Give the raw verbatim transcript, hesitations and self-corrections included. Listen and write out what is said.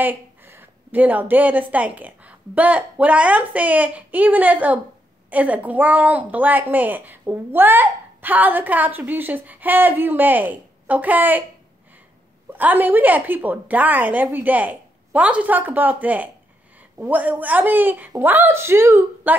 You know, dead and stinking. But what I am saying, even as a as a grown black man, what positive contributions have you made? Okay? I mean, we got people dying every day. Why don't you talk about that? What, I mean, why don't you, like,